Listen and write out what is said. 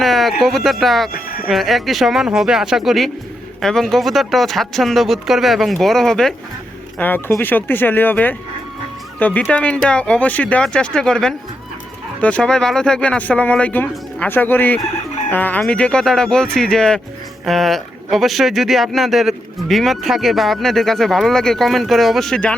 কবুতরটা একই সমান হবে আশা করি, এবং কবুতরটাও স্বাচ্ছন্দ্য বোধ করবে এবং বড় হবে, খুবই শক্তিশালী হবে। তো ভিটামিনটা অবশ্যই দেওয়ার চেষ্টা করবেন। তো সবাই ভালো থাকবেন, আসসালামু আলাইকুম। আশা করি আমি যে কথাটা বলছি যে অবশ্যই যদি আপনাদের বিমত থাকে বা আপনাদের কাছে ভালো লাগে কমেন্ট করে অবশ্যই জান।